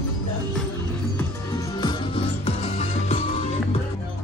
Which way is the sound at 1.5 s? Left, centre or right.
Centre.